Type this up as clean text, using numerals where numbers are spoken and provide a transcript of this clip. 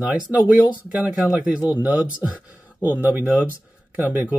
Nice. No wheels. Kind of like these little nubs, little nubby nubs. Kind of being cool.